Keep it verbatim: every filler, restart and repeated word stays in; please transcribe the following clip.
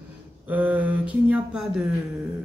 Euh, qu'il n'y a pas de...